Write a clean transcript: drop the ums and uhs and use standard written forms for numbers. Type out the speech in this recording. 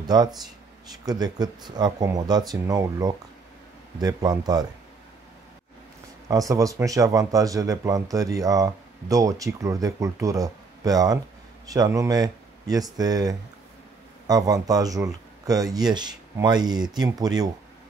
Udați și cât de cât acomodați în noul loc de plantare. Am să vă spun și avantajele plantării a două cicluri de cultură pe an, și anume este avantajul că ieși mai timpuriu.